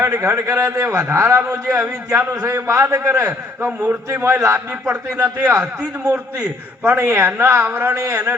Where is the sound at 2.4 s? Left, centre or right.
Right.